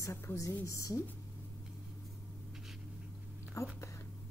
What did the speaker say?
Ça poser ici. Hop.